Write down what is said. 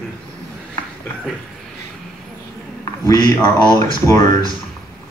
We are all explorers.